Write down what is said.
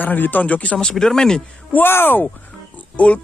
Karena ditonjoki sama Spiderman nih. Wow.